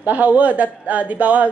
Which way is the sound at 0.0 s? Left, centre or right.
Right.